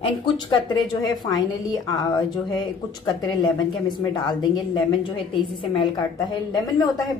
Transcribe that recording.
And कुछ कतरे जो है फाइनली जो है कुछ कतरे लेमन के हम इसमें डाल देंगे। लेमन जो है तेजी से मैल काटता है। लेमन में होता है।